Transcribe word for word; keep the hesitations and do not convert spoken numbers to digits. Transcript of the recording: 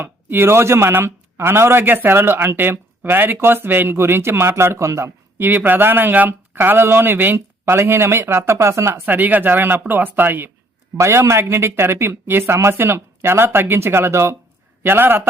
ఈరోజు మనం అనారోగ్య సిరలు అంటే వారికోస్ వెయిన్ గురించి మాట్లాడుకుందాం. ఇవి ప్రధానంగా కాళ్ళలోని వెయిన్ బలహీనమై రక్త ప్రసరణ సరిగా జరగనప్పుడు వస్తాయి. బయోమాగ్నెటిక్ థెరపీ ఈ సమస్యను ఎలా తగ్గించగలదో, ఎలా రక్త